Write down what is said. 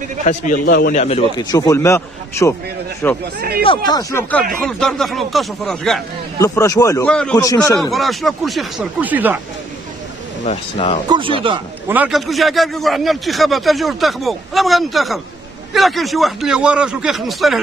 حسبي الله ونعم الوكيل. شوفوا الماء، شوف، شوف. ما بقاش، ما بقاش، دخل للدار داخل، ما بقاش الفراش كاع. الفراش والو، كلشي مشى. الفراش لا، كلشي خسر، كلشي ضاع. الله يحسن العون. كلشي ضاع. ونهار كتكون شي حاجة كيقول عندنا الانتخابات، اجيو انتخبوا. لا بغا ننتخب. إلا كان شي واحد اللي هو راجل كيخدم الصالح.